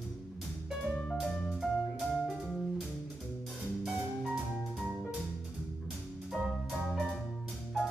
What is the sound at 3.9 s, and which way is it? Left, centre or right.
Music, centre.